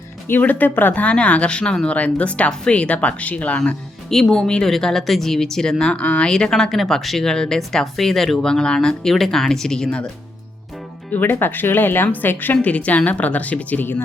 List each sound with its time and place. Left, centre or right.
0.3 s speech: left
4.1 s speech: centre
5.8 s speech: centre
11.1 s speech: left
12.6 s speech: left